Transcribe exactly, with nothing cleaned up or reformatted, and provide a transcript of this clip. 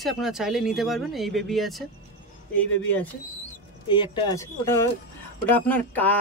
আপনারা চাইলে নিতে পারবেন। এই বেবি আছে, এই বেবি আছে, এই একটা আছে। ওটা ওটা আপনার।